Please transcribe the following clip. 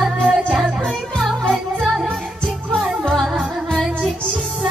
这开到现在，这款恋情实在。